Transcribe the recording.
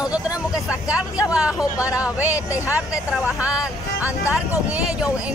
Nosotros tenemos que sacar de abajo para ver, dejar de trabajar, andar con ellos.